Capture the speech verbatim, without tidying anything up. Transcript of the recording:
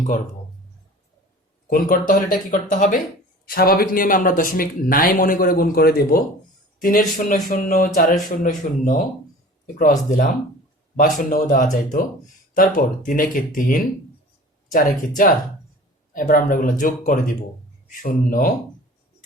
করব। গুণ করতে হলে এটা কি করতে হবে? স্বাভাবিক নিয়মে আমরা দশমিক নাই মনে করে গুণ করে দেব। তিনের শূন্য শূন্য, চারের শূন্য শূন্য, ক্রস দিলাম বা শূন্যও দেওয়া যাইতো। তারপর তিন একে তিন, চার একে চার। এবার আমরা এগুলো যোগ করে দিব, শূন্য।